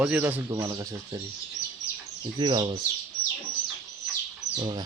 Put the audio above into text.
आवाज येत असेल तुम्हाला कशाच तरी, येतोय का आवाज? बघा.